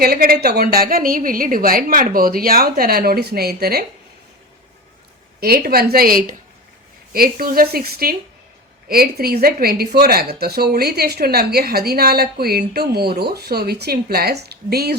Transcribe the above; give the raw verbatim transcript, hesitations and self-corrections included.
ಕೆಳಗಡೆ ತಗೊಂಡಾಗ ನೀವು ಇಲ್ಲಿ ಡಿವೈಡ್ ಮಾಡ್ಬೋದು ಯಾವ ಥರ ನೋಡಿ ಸ್ನೇಹಿತರೆ eight one za eight eight two za sixteen eight three za twenty four ಆಗುತ್ತೆ ಸೊ ಉಳಿದೆಷ್ಟು ನಮಗೆ ಹದಿನಾಲ್ಕು ಇಂಟು ಮೂರು so which implies D.